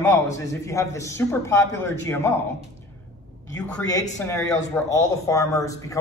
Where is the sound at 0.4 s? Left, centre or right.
Centre.